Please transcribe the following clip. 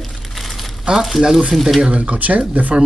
a la luz interior del coche, de forma